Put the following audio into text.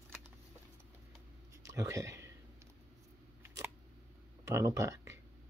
Okay. Final pack.